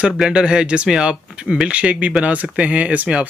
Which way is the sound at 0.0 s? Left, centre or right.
Centre.